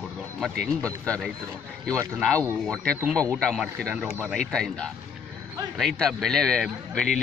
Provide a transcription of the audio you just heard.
ಮತ್ತು ಹೆಂಗೆ ಬದುಕ್ತಾರೆ ರೈತರು? ಇವತ್ತು ನಾವು ಹೊಟ್ಟೆ ತುಂಬ ಊಟ ಮಾಡ್ತೀರಂದರೆ ಒಬ್ಬ ರೈತ ಇಂದ. ರೈತ ಬೆಳೆ ಬೆಳೀಲಿ.